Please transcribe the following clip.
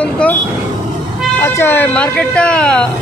তো আচ্ছা, মার্কেটটা।